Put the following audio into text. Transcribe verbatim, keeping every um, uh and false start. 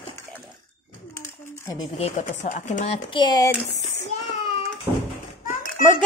Ibibigay ko to sa aking mga kids. Yes. Mag